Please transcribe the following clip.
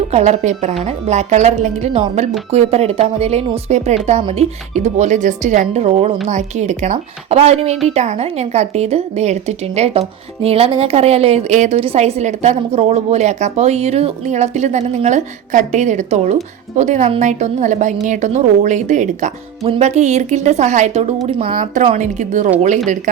Colour പേപ്പറാണ്. Black colour അല്ലെങ്കിൽ normal book paper എടുത്താൽ മതി, അല്ലെങ്കിൽ ന്യൂസ് പേപ്പർ എടുത്താൽ മതി. ഇതുപോലെ ജസ്റ്റ് രണ്ട് റോൾ ഒന്നാക്കി എടുക്കണം. അപ്പോൾ അതിന് വേണ്ടിയിട്ടാണ് ഞാൻ കട്ട് ചെയ്ത് ഇത് എടുത്തിട്ടുണ്ട് കേട്ടോ. നീളം നിങ്ങൾക്കറിയാലോ, ഏതൊരു സൈസിലെടുത്താൽ നമുക്ക് റോള് പോലെ ആക്കാം. അപ്പോൾ ഈ ഒരു നീളത്തിൽ തന്നെ നിങ്ങൾ കട്ട് ചെയ്തെടുത്തോളൂ. അപ്പോൾ ഇത് നന്നായിട്ടൊന്ന് നല്ല ഭംഗിയായിട്ടൊന്ന് റോൾ ചെയ്ത് എടുക്കുക. മുൻപൊക്കെ ഈർക്കിലിന്റെ സഹായത്തോടു കൂടി മാത്രമാണ് എനിക്കിത് റോൾ ചെയ്തെടുക്കാൻ.